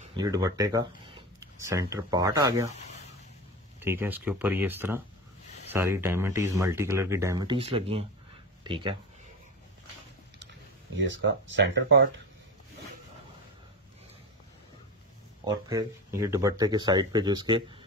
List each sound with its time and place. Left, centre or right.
0.0 s speech: centre
3.8 s speech: centre
11.0 s speech: right
15.4 s speech: centre